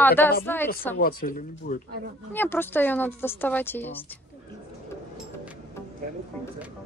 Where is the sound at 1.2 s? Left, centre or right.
Left.